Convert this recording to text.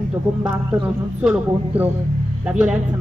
Combattono non solo contro la violenza.